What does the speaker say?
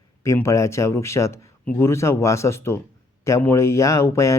पिंपळाच्या वृक्षात गुरुचा वास असतो, त्यामुळे या उपायाने.